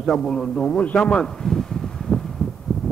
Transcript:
Bulunduğumuz zaman.